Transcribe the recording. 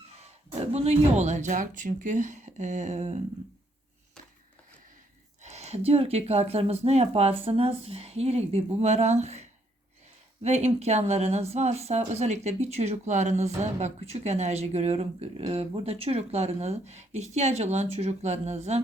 Bunu iyi olacak çünkü diyor ki kartlarımız, ne yaparsınız? İyilik bir bumerang ve imkanlarınız varsa özellikle bir çocuklarınıza, bak küçük enerji görüyorum burada, çocuklarınız, ihtiyacı olan çocuklarınıza.